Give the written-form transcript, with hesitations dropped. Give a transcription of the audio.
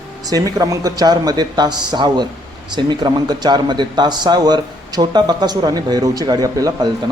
Semi क्रमांक 4मध्ये तास 6वर, semi क्रमांक 4मध्ये तास 6वर छोटा बकासूर आणि भैरवची गाडी आपल्याला पळताना.